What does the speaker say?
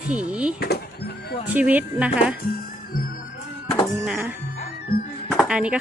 ถี ชีวิตนะคะ อันนี้นะ อันนี้ก็